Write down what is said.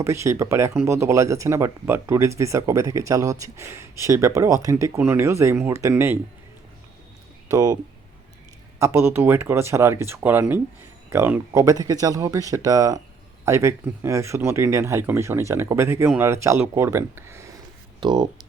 হবে সেই ব্যাপারে এখন পর্যন্ত বলা যাচ্ছে না, বা ট্যুরিস্ট ভিসা কবে থেকে চালু হচ্ছে সেই ব্যাপারে অথেন্টিক কোনো নিউজ এই মুহূর্তে নেই। তো আপাতত ওয়েট করা ছাড়া আর কিছু করার নেই, কারণ কবে থেকে চালু হবে সেটা আইভ্যাক শুধুমাত্র ইন্ডিয়ান হাই কমিশনই জানে কবে থেকে ওনারা চালু করবেন। তো।